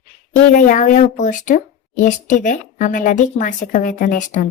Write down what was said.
ಈಗ ಯಾವ್ಯಾವ ಪೋಸ್ಟ್ ಎಷ್ಟಿದೆ, ಆಮೇಲೆ ಅದಕ್ಕೆ ಮಾಸಿಕ ವೇತನ ಎಷ್ಟು ಅಂತ.